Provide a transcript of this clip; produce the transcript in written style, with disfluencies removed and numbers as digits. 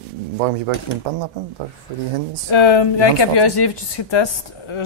Waarom gebruik je geen panlappen daar voor die hendels? Ja, ik heb juist eventjes getest.